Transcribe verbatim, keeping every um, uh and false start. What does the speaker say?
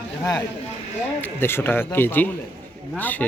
দেড়শো টাকা কেজি। সে।